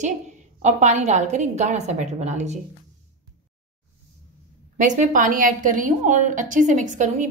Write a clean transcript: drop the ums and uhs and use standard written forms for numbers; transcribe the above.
और पानी डालकर एक गाढ़ा सा बैटर बना लीजिए। मैं इसमें पानी ऐड कर रही हूँ और अच्छे से मिक्स करूँगी।